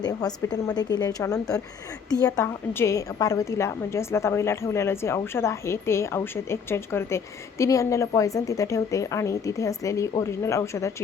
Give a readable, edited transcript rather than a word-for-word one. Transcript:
हॉस्पिटलमध्ये गेल्याच्या नंतर ती आता जे पार्वतीला म्हणजेच लताबाईला ठेवलेलं जे औषध आहे ते औषध एक्सचेंज करते. तिने आणलेलं पॉयझन तिथे ठेवते आणि तिथे असलेली ओरिजिनल औषधाची.